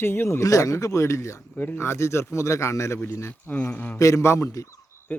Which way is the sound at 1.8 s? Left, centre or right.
Left.